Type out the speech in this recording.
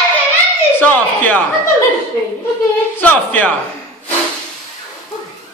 Soffia! Soffia!